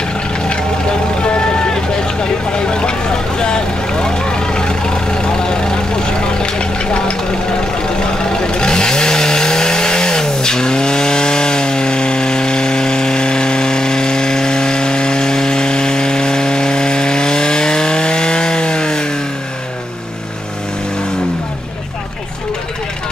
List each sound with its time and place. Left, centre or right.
1.2 s vehicle: left
2.7 s vehicle: left
8.2 s vehicle: centre